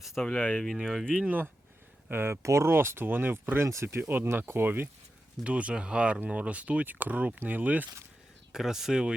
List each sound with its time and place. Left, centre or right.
0.0 s speech: centre
0.3 s speech: centre
0.6 s speech: centre
1.2 s speech: right
2.0 s speech: right
2.4 s speech: right
2.7 s speech: right
5.4 s speech: right
8.5 s speech: centre